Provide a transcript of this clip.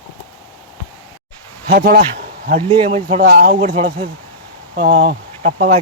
हा थोडा हडली आहे, म्हणजे थोडा अवघड थोडासा टप्पा.